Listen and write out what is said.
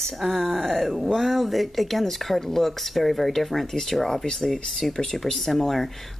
While, again, this card looks very, very different, these two are obviously super, super similar.